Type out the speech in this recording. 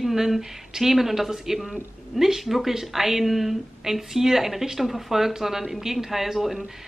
Themen und dass es eben nicht wirklich ein Ziel, eine Richtung verfolgt, sondern im Gegenteil so in